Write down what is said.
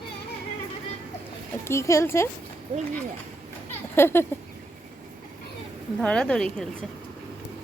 কি খেলছে? ধরাধরি খেলছে।